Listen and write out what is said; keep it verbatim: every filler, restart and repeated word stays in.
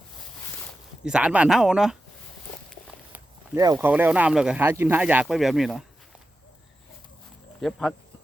อีสานบ้านเฮาเนาะ แล้วเขาแล้วน้ำแล้วก็หากินหาอยากไปแบบนี้เนาะ เก็บผัก